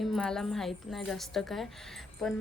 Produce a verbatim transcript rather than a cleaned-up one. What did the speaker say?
मला माहीत नाही जास्त काय, पण.